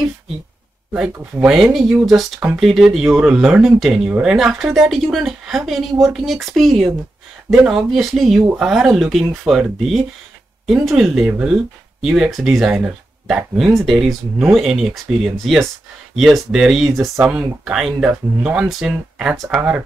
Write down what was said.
If like when you just completed your learning tenure and after that you don't have any working experience, then obviously you are looking for the entry level UX designer. That means there is no any experience. Yes, there is some kind of nonsense HR.